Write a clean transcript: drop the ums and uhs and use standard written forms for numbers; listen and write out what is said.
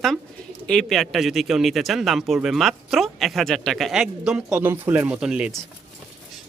এই পেয়ারটা যদি কেউ নিতে চান দাম পড়বে মাত্র 1000 টাকা, একদম কদম ফুলের মতন লেজ।